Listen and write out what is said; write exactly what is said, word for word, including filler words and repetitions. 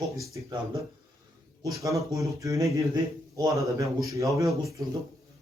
Çok istikrarlı. Kuş kanat kuyruk tüyüne girdi. O arada ben kuşu yavruya kusturdum.